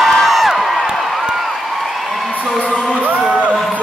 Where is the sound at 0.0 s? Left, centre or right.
Centre.